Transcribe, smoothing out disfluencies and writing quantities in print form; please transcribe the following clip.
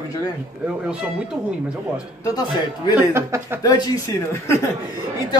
Videogame? Eu sou muito ruim, mas eu gosto. Então tá certo, beleza. Então eu te ensino. Então,